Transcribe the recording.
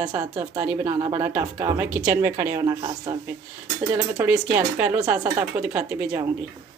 साथ अफ्तारी बनाना बड़ा टफ काम है, किचन में खड़े होना ख़ास तौर पे। तो चलो मैं थोड़ी इसकी हेल्प कर लूँ, साथ साथ आपको दिखाते भी जाऊँगी।